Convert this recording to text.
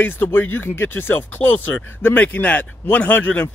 To where you can get yourself closer to making that 100.